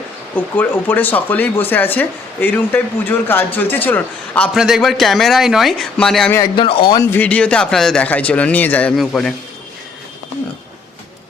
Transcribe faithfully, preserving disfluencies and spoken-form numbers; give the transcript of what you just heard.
উপরে- উপরে সকলেই বসে আছে। এই রুমটায় পুজোর কাজ চলছে। চলুন, আপনাদের একবার ক্যামেরায় নয়, মানে আমি একদম অন ভিডিওতে আপনাদের দেখাই। চলুন, নিয়ে যাই আমি উপরে।